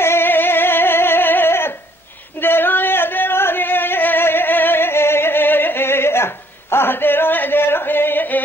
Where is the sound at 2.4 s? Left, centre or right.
Left.